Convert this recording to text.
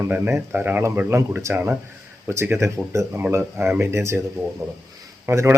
തന്നെ ധാരാളം വെള്ളം കുടിച്ചാണ് ഉച്ചയ്ക്കത്തെ ഫുഡ് നമ്മൾ മെയിൻറ്റെയിൻ ചെയ്ത് പോകുന്നത്. അതിലൂടെ.